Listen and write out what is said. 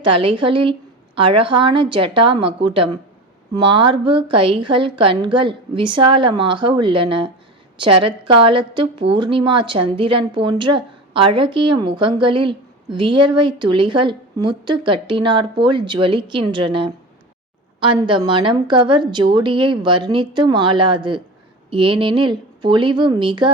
தலைகளில் அழகான ஜட்டா மகுடம். மார்பு, கைகள், கண்கள் விசாலமாக உள்ளன. சரத்காலத்து பூர்ணிமா சந்திரன் போன்ற அழகிய முகங்களில் வியர்வை துளிகள் முத்து கட்டினாற்போல் ஜுவலிக்கின்றன. அந்த மனம் கவர் ஜோடியை வர்ணித்து மாளாது. ஏனெனில் பொலிவு மிக.